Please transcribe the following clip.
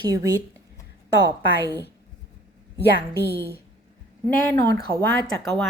ชีวิต ต่อไป อย่างดี แน่นอนค่ะว่าจักรวาล